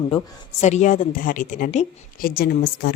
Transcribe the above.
ಸರಿಯಾದಂತಹ ರೀತಿಯಲ್ಲಿ ಹೆಜ್ಜೆ ನಮಸ್ಕಾರ.